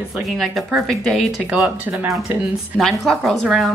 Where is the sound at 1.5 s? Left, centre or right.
Centre.